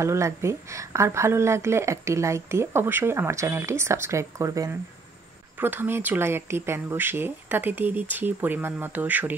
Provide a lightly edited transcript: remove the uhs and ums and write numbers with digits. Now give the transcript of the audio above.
ভালো লাগবে। আর ভালো লাগলে একটি লাইক দিয়ে অবশ্যই আমার চ্যানেলটি সাবস্ক্রাইব করবেন। প্রথমে চুলায় একটি প্যান বসিয়ে তাতে দিয়ে দিচ্ছি পরিমাণ মতো সরিষা।